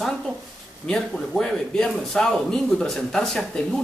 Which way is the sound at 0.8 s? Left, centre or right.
Centre.